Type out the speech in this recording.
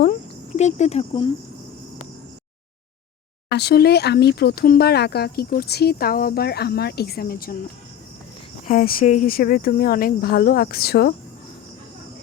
দেখতে থাকুন। আসলে আমি প্রথমবার আঁকাআঁকি করছি, তাও আবার আমার এক্সামের জন্য। হ্যাঁ, সেই হিসেবে তুমি অনেক ভালো আঁকছো।